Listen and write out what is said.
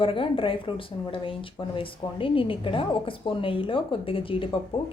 త్వరగా డ్రై ఫ్రూట్స్ని కూడా వేయించుకొని వేసుకోండి. నేను ఇక్కడ ఒక స్పూన్ నెయ్యిలో కొద్దిగా జీడిపప్పు,